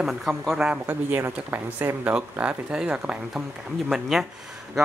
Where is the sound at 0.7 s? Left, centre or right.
Right.